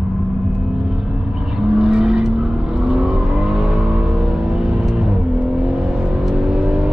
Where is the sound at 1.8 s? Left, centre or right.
Centre.